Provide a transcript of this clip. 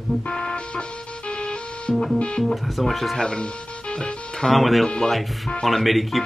Someone's just having a time of their life on a MIDI keyboard.